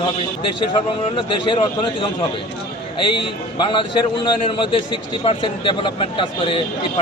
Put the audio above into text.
হবে। দেশের সর্বমূল্য, দেশের অর্থনীতি ধ্বংস হবে। এই বাংলাদেশের উন্নয়নের মধ্যে 60% ডেভেলপমেন্ট কাজ করে।